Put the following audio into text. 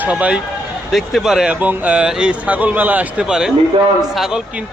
সবাই দেখতে পারে এবং এই ছাগল মেলা আসতে পারে, ছাগল কিনতে।